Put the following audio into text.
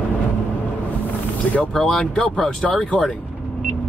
Is the GoPro on? GoPro, start recording.